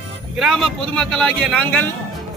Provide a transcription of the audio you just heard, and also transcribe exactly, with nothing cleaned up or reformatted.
கிராம பொதுமக்களாகிய நாங்கள்.